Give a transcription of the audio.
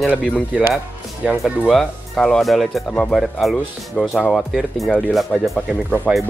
Lebih mengkilat. Yang kedua, kalau ada lecet sama baret halus, gak usah khawatir, tinggal dilap aja pakai microfiber.